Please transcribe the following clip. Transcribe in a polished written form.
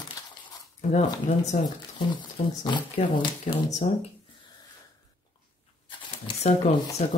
20, 25, 30, 35, 40, 45, 50, 50.